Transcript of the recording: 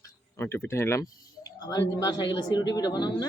আমি একটু পিঠা নিলাম। আবার একদিন বাসায় গেলে সিরুটি পিঠা বানাবো না।